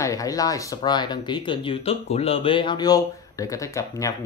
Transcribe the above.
Hãy like, subscribe, đăng ký kênh YouTube của LB Audio để có thể cập nhật.